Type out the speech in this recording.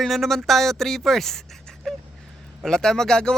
Na naman tayo, trippers. Wala tayong magagawa.